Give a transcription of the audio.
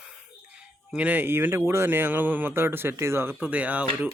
ഇങ്ങനെ ഇവന്റെ കൂടെ തന്നെ ഞങ്ങൾ മൊത്തമായിട്ട് സെറ്റ് ചെയ്തു. അകത്തത് ആ ഒരു.